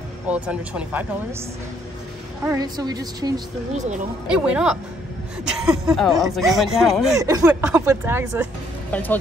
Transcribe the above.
Well, it's under $25. All right, so we just changed the rules a little. It went up. Oh, I was like, it went down. It went up with taxes. But I told